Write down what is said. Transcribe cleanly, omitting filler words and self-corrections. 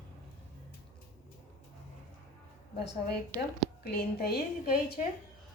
બસ, હવે એકદમ ક્લીન થઈ ગઈ છે.